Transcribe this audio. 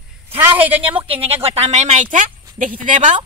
চা, সেইজনীয়ে মোক কেনেকে গতা মাৰি মাৰিছে দেখিছেনে বাৰু?